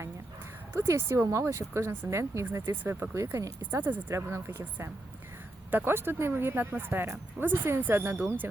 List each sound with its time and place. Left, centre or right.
0.8 s speech: right